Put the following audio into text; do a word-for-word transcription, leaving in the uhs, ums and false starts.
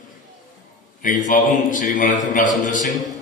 Regi Fabung Shri Marathi Rajendra Singh.